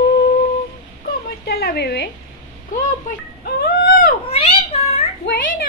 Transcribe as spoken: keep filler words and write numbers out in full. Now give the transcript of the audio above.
¿Cómo está la bebé? ¿Cómo está? ¡Oh! Bueno.